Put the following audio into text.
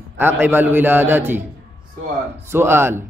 عقب الولادة. سؤال. سؤال.